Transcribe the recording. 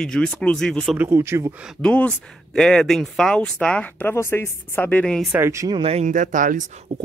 Vídeo exclusivo sobre o cultivo dos Denphaus, tá? Para vocês saberem aí certinho, né, em detalhes, o